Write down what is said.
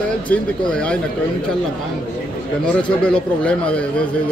El síndico de Haina, que es un charlatán, que no resuelve los problemas de